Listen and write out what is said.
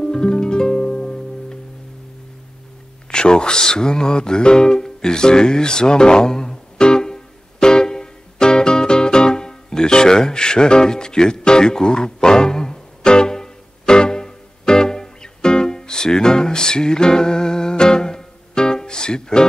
Çox sınadı bizi zaman, neçə şəhid getdi qurban. Sinəsilə sipər.